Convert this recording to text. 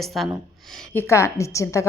చేస్తాను. ఇక నిశ్చింతగా.